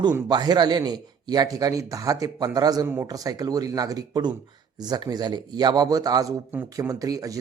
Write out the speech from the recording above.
बाहेर आल्याने या ठिकाणी 10 ते 15 जण मोटरसायकलवरील नागरिक पडून जखमी झाले. याबाबत आज उपमुख्यमंत्री अजित.